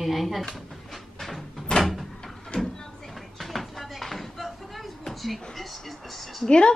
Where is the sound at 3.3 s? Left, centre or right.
Centre.